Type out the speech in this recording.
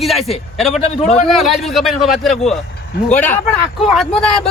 જાય છે. એના પર તમે થોડું લાઇટ બિલ કપાઈ નાખો, વાત કરે ગોડા. પણ આખું હાથમાં.